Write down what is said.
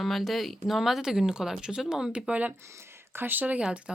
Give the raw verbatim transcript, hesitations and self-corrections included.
Normalde, normalde de günlük olarak çözüyordum ama bir böyle kaşlara geldikten